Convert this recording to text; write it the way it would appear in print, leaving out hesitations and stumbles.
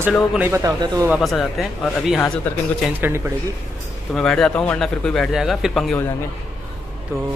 ऐसे लोगों को नहीं पता होता तो वो वापस आ जाते हैं। और अभी यहाँ से उतर के इनको चेंज करनी पड़ेगी, तो मैं बैठ जाता हूँ, वरना फिर कोई बैठ जाएगा, फिर पंगे हो जाएंगे। तो।